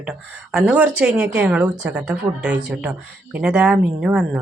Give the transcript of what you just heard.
കേട്ടോ. അന്ന് കുറച്ച് കഴിഞ്ഞൊക്കെ ഞങ്ങൾ ഉച്ചക്കത്തെ ഫുഡ് കഴിച്ചു കേട്ടോ. പിന്നെ ഇതാ മിന്നു വന്നു.